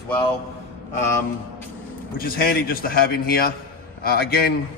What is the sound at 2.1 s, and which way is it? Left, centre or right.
A man's voice, left.